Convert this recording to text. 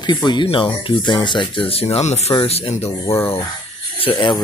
People you know do things like this. You know, I'm the first in the world to ever.